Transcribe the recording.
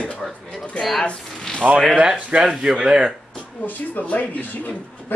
Okay, Oh, hear that strategy over there. Well, she's the lady. She can.